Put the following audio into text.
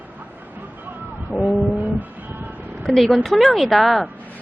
오. 근데 이건 투명이다.